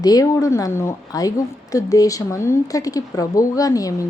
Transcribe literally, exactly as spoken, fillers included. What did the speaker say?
దేవుడు నన్ను ఐగుప్తు దేశమంతటికి ప్రభువుగా నియమించాడు.